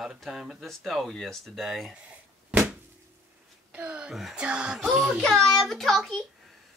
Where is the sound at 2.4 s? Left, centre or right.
Centre.